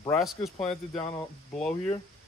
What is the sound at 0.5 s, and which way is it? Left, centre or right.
Speech, left.